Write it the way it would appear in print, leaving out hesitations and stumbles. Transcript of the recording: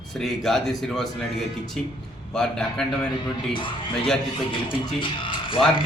శ్రీ గాది శ్రీనివాసనాయుడు గారికి ఇచ్చి వారిని అఖండమైనటువంటి మెజార్టీతో గెలిపించి వారిని.